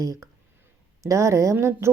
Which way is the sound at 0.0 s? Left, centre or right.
Right.